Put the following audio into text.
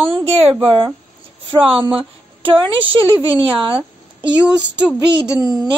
Gerber from Transylvania used to breed.